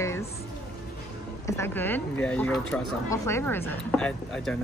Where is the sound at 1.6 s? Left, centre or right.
Centre.